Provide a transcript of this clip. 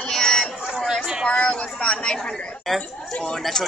And for Sbarro was about 900. For natural.